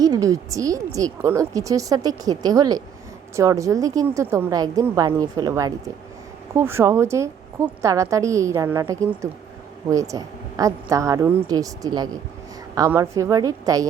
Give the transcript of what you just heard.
লুচি যে কোনো কিছুর সাথে খেতে হলে চটজলদি কিন্তু তোমরা একদিন বানিয়ে ফেলো বাড়িতে। খুব সহজে খুব তাড়াতাড়ি এই রান্নাটা কিন্তু হয়ে যায় আর দারুণ টেস্টি লাগে। আমার ফেভারিট, তাই।